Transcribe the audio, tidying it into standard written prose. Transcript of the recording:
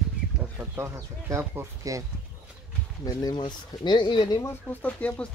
Las patojas acá porque venimos, miren, y venimos justo a tiempo.